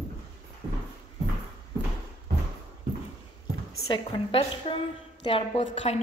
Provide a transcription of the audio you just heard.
Second bedroom. They are both kind